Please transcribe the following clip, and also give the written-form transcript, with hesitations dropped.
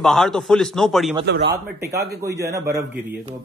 बाहर तो full snow पड़ी है, मतलब रात में टिका के कोई जो है ना बर्फ गिरी है। तो।